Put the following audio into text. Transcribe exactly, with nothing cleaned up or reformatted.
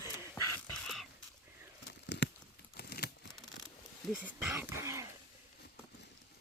This is turtle.